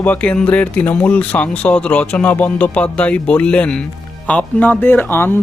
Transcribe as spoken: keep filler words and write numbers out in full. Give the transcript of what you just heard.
কেন্দ্রের তৃণমূল সাংসদ রচনা বন্দ্যোপাধ্যায় বললেন, আপনাদের।